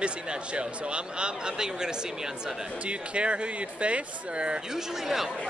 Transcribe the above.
Missing that show. So I'm thinking we're going to see me on Sunday. Do you care who you'd face, or? Usually no.